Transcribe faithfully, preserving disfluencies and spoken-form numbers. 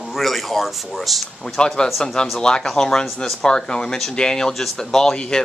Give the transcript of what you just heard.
Really hard for us. We talked about sometimes the lack of home runs in this park, and we mentioned Daniel, just the ball he hit.